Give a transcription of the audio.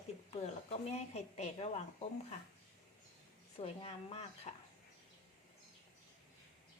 ติดเปลือกแล้วก็ไม่ให้ไข่แตกระหว่างต้มค่ะ สวยงามมากค่ะ